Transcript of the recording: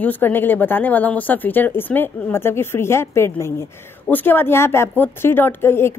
Use करने के लिए बताने वाला हूँ वो सब फीचर इसमें मतलब कि फ्री है, पेड नहीं है। उसके बाद यहाँ पे आपको 3 डॉट का एक